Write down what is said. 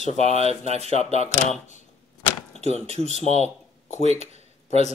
surviveknifeshop.com. Doing two small, quick presentations.